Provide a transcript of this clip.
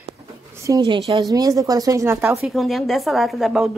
Sim, gente, as minhas decorações de Natal ficam dentro dessa lata da Bauducco.